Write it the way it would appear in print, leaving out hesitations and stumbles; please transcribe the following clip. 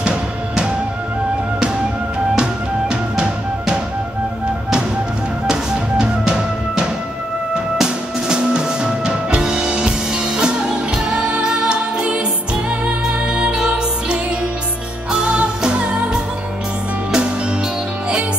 Our love is dead or sleeps, our house is